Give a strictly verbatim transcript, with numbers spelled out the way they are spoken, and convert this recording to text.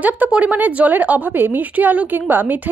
পর্যাপ্ত পরিমাণে জলের অভাবে মিষ্টি আলু কিংবা মিঠাই।